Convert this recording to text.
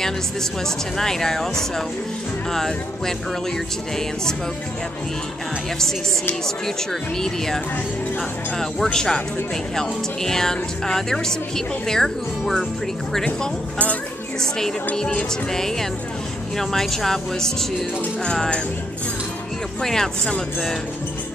As this was tonight, I also went earlier today and spoke at the FCC's Future of Media workshop that they held. And there were some people there who were pretty critical of the state of media today. And, you know, my job was to point out some of the